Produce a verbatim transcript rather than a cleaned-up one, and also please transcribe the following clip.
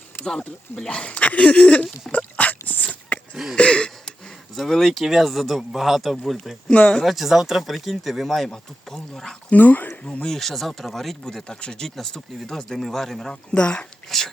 Завтра, бля. За великий вес за багато бульби. На. Коротше, завтра, прикиньте, ви маємо, а тут повно раку. Ну, Ну, ми їх ще завтра варить буде, так що ждіть наступний відос, де ми варимо раку. Да.